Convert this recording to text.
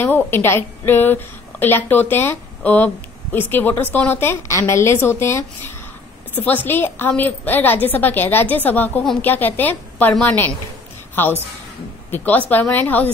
वो indirect elect होते हैं और इसके वोटर्स कौन होते हैं? एमएलएज होते हैं। फर्स्टली हम ये राज्यसभा क्या है, राज्यसभा को हम क्या कहते हैं? Permanent house, because permanent house.